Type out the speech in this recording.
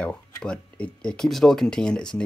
But it keeps it all contained. It's